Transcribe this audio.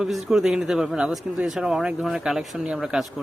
Visit করে দেখে নিতে পারবেন। আদার্স কিন্তু এছাড়াও অনেক ধরনের কালেকশন নিয়ে আমরা কাজ করি।